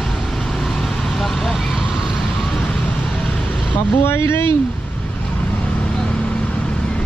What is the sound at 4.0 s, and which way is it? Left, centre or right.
Speech, left.